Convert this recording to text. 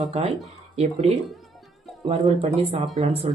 காய் எப்படி வறுவல் பண்ணி சாப்பிட்லான்னு சொல்லிட்டு.